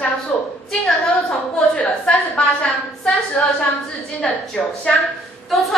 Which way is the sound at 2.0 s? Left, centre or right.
Centre.